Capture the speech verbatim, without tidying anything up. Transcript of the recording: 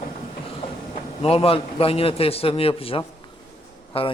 Normal ben yine testlerini yapacağım. Herhangi